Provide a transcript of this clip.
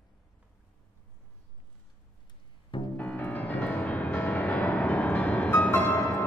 (no speech)